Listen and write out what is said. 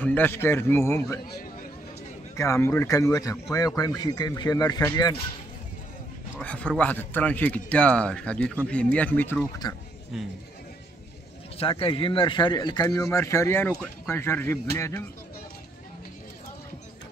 الناس كيردموهم، كيعمروا الكاميوات هكايا وكيمشي marche arrière وحفر واحد ال tranchée قداش غادي تكون فيه 100 متر وأكثر. ساعة كيجي marche arrière ال camion marche arrière وكيشارجي بنادم.